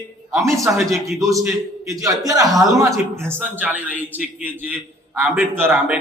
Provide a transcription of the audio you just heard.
અમિત શાહે જે કીધું છે કે જે અત્યારે હાલમાં જે ફેશન ચાલી રહી છે કે જે આંબેડકર.